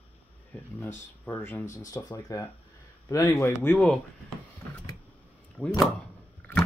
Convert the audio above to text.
Hit and miss versions and stuff like that. But anyway, we will.